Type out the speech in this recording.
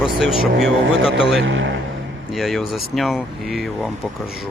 Просив, щоб його викатали. Я його засняв і вам покажу.